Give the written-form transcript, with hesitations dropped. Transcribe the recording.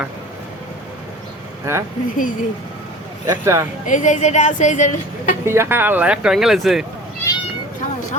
হ্যাঁ, একটা। এই যে যেটা আছে, এই যে। ইয়া আল্লাহ, একটা ভেঙে গেছে।